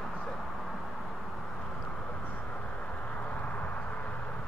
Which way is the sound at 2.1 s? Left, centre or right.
Left.